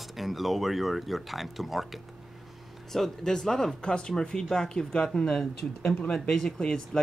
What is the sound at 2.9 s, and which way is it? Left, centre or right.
Speech, centre.